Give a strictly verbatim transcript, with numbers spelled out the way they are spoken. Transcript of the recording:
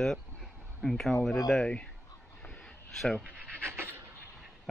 Up and call it a day. So.